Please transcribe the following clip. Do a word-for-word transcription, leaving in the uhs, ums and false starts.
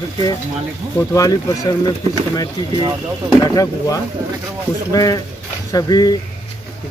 के कोतवाली परिसर में पीस कमेटी की बैठक हुआ, उसमें सभी।